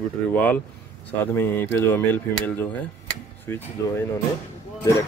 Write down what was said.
वाल, साथ में यहीं पे जो है मेल फीमेल जो है स्विच जो है इन्होंने दे रखा।